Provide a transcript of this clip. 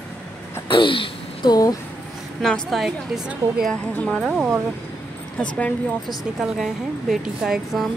तो नाश्ता एटलीस्ट हो गया है हमारा और हस्बैंड भी ऑफिस निकल गए हैं। बेटी का एग्ज़ाम।